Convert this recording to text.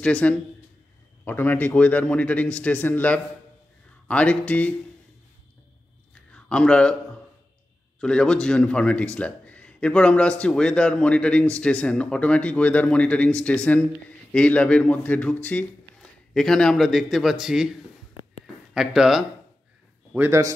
Station, automatic weather monitoring station lab. আর একটি আমরা চলে যাব জিও ইনফরমেটিক্স ল্যাব। এরপর আমরা আসছি weather monitoring station, automatic weather monitoring station, এই ল্যাবের মধ্যে ঢুকছি। এখানে আমরা দেখতে পাচ্ছি একটা ওয়েদার।